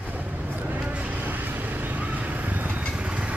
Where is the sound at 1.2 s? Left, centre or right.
Right.